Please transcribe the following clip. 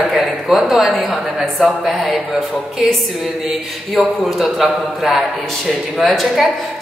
Kell itt gondolni, hanem ez zabpehelyből fog készülni, joghurtot rakunk rá és gyümölcsöket.